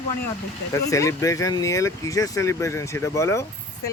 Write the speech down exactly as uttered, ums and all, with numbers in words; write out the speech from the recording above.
বনি অর্ধেকটা। সেলিব্রেশন নিয়ে এলে কিসের সেলিব্রেশন সেটা বলো।